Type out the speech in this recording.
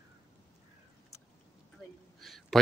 Блин.